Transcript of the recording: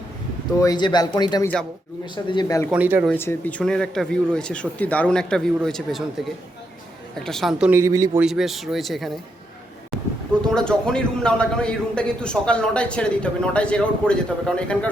তো এই যে ব্যালকনিটা আমি যাব, রুমের সাথে যে ব্যালকনিটা রয়েছে, পিছনের একটা ভিউ রয়েছে, সত্যি দারুণ একটা ভিউ রয়েছে পেছন থেকে। একটা শান্ত নিরিবিলি পরিবেশ রয়েছে এখানে। তো তোমরা যখনই রুম নাও না কেন, এই রুমটা কিন্তু সকাল 9টায় ছেড়ে দিতে হবে, 9টায় চেক আউট করে যেতে হবে, কারণ এখানকার।